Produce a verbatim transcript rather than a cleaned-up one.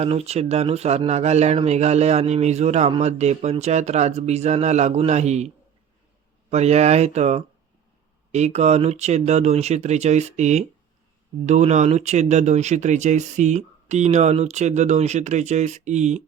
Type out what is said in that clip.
अनुच्छेदानुसार नागालँड, मेघालय आणि मिझोराममध्ये पंचायत राज बिजाना लागू नाही? पर्याय आहेत एक अनुच्छेद दोनशे त्रेचाळीस ए, दोन अनुच्छेद दोनशे त्रेचाळीस सी, तीन अनुच्छेद दोनशे त्रेचाळीस ई.